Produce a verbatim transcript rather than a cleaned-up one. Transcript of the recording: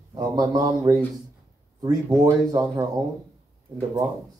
Uh, my mom raised three boys on her own in the Bronx.